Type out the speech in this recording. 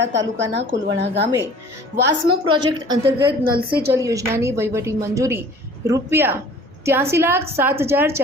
તાલુકાના કોલવણા ગામે વાસ્મો પ્રોજેક્ટ અંતર્ગત નલ સે જલ યોજનાની વહીવટી મંજૂરી રૂપિયા 83,07,000.